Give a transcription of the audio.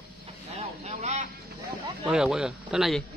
Quay rồi, quay rồi. Tới nay gì?